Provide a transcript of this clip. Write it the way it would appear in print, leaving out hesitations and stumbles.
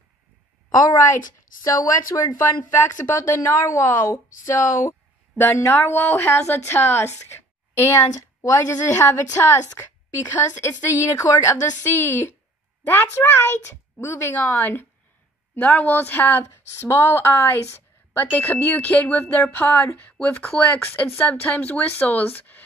Alright, so let's learn fun facts about the narwhal. So, the narwhal has a tusk. And why does it have a tusk? Because it's the unicorn of the sea. That's right. Moving on. Narwhals have small eyes, but they communicate with their pod with clicks and sometimes whistles.